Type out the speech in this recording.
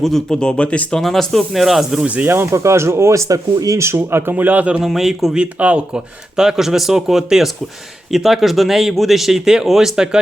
Будуть подобатись, то на наступний раз, друзі, я вам покажу ось таку іншу акумуляторну мийку від Alco, також високого тиску. І також до неї буде ще йти ось така.